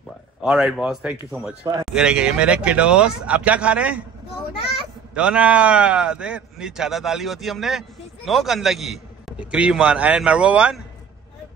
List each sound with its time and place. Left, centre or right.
0.4 s a man's voice: centre
1.5 s speech: centre
1.9 s a man's voice: centre
5.1 s a man's voice: centre